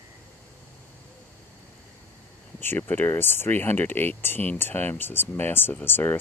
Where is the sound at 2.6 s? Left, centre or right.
Left.